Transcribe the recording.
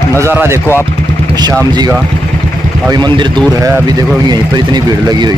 नज़ारा देखो आप श्याम जी का। अभी मंदिर दूर है, अभी देखो यहीं पर इतनी भीड़ लगी हुई।